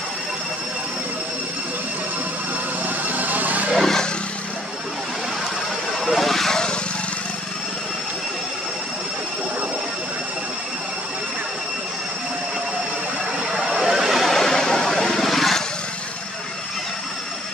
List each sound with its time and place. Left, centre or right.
3.1 s a sound: right
3.8 s vehicle: centre
5.9 s vehicle: centre
13.5 s vehicle: centre